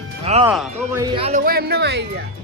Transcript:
હા. તો ભાઈ, આ લોકો એમને આવી ગયા.